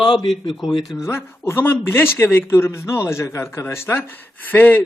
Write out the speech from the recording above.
Daha büyük bir kuvvetimiz var. O zaman bileşke vektörümüz ne olacak arkadaşlar? F.